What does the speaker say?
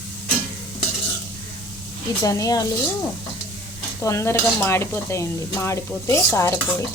ఈ ధనియాలు తొందరగా మాడిపోతాయండి. మాడిపోతే కారపొడి.